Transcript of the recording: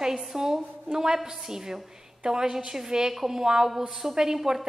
Isso não é possível. Então a gente vê como algo super importante.